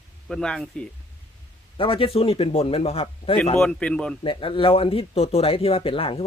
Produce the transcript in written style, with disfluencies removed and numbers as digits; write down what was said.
เพิ่นว่าจั่งซี้ แต่ว่า 70 นี่เป็นบนแม่นบ่ครับ เป็นบน เป็นบน เนี่ย แล้วอันที่ตัวใดที่ว่าเป็นล่างคือ